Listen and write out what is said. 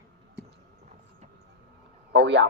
पाहूया.